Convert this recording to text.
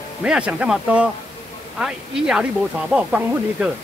没有想这么多。啊，以后你无娶某，光分一个。